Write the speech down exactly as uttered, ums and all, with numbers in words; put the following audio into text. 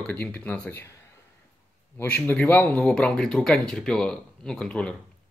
один пятнадцать. В общем, нагревал он его, прям, говорит, рука не терпела, ну, контроллер.